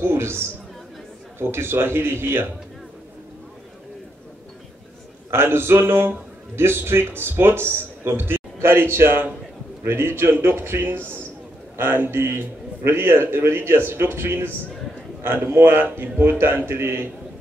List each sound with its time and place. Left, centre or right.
0.0 s a man's voice: right
5.3 s a man's voice: right